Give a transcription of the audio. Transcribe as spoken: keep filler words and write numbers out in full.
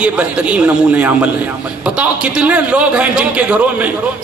बेहतरीन नमूने अमल है। बताओ कितने लोग हैं जिनके घरों में।